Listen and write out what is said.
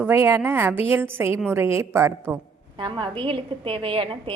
சுவையான அவியல் செய்முறையை பார்ப்போம். நாம் அவியலுக்கு தேவையான.